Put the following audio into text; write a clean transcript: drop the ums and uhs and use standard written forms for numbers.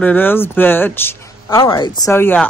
It is, bitch. All right, so yeah,